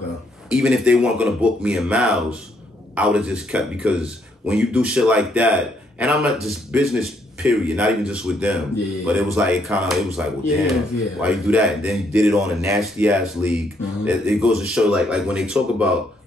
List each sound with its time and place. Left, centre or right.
0.5 s a man's voice: centre